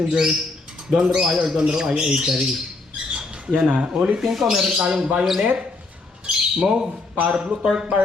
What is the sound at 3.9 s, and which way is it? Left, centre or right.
Speech, right.